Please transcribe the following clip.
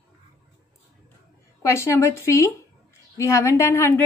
Question number 3. We haven't done 100.